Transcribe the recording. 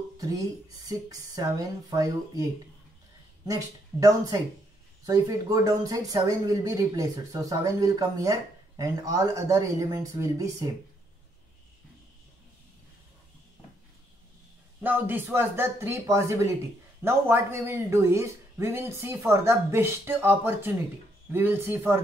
3, 6, 7, 5, 8. Next, downside. So if it go downside, 7 will be replaced. So 7 will come here and all other elements will be same. Now this was the three possibility. Now what we will do is, we will see for the best opportunity. We will see for